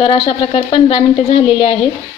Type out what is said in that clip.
तर अशा प्रकारे 15 मिनटं झालेली आहेत.